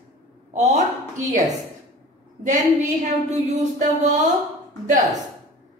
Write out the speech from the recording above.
or es. Then we have to use the verb does.